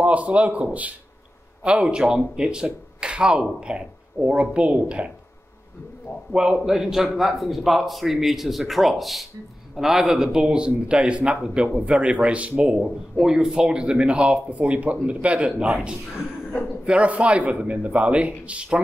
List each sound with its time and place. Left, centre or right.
0.0 s a man's voice: right
6.3 s a man's voice: centre